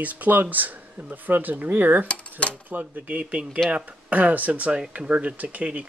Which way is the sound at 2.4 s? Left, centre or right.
Left.